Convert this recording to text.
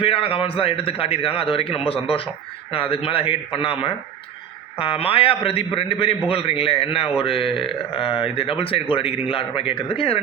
ஃபீடான comments தான் எடுத்து காட்டியிருக்காங்க. அது வரைக்கும் ரொம்ப சந்தோஷம். நான் அதுக்கு மேலே ஹேட் பண்ணாமல். மாயா பிரதீப் ரெண்டு பேரையும் புகழ்றீங்களே, என்ன ஒரு இது டபுள் சைடு கோல் அடிக்கிறீங்களா அப்படின்னு கேட்குறதுக்கு.